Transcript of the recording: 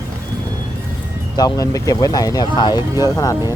จะเอาเงินไปเก็บไว้ไหนเนี่ย ขายเยอะขนาดนี้